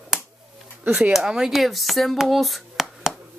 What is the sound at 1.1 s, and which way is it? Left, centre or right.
Speech, centre.